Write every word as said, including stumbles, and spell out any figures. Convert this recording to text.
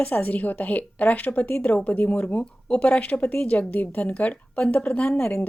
साजरी होत आहे. राष्ट्रपती द्रौपदी मुर्मू, उपराष्ट्रपती जगदीप धनखड, पंतप्रधान नरेंद्र.